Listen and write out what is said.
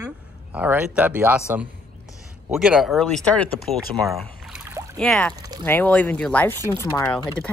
All right, that'd be awesome. We'll get an early start at the pool tomorrow. Yeah, maybe we'll even do a live stream tomorrow. It depends.